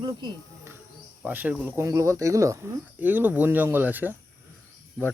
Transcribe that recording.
কি? পাশেরগুলো কোনগুলো বলতো? এগুলো এগুলো বন জঙ্গল আছে, বাট।